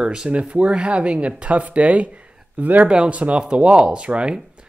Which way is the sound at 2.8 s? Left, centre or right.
Right.